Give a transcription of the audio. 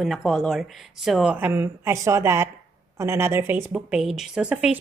Na color. So, I saw that on another Facebook page. So, sa Facebook